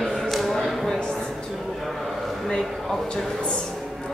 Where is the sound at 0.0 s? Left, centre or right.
Centre.